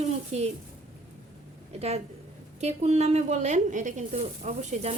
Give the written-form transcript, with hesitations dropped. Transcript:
মুখী, এটা কে কোন নামে বলেন এটা কিন্তু অবশ্যই জানা।